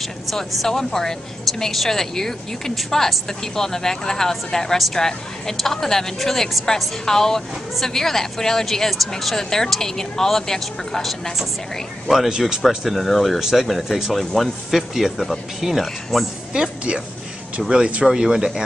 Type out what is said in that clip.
So it's so important to make sure that you can trust the people in the back of the house of that restaurant and talk with them and truly express how severe that food allergy is to make sure that they're taking all of the extra precaution necessary. Well, and as you expressed in an earlier segment, it takes only 1/50th of a peanut, 1/50th, to really throw you into